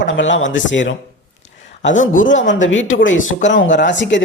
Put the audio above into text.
பணமெல்லாம் வந்து சேரும். அதுவும் குரு அமர்ந்த வீட்டுக்குடைய சுக்கிரன் உங்கள் ராசிக்கு.